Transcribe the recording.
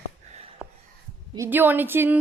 Video 12.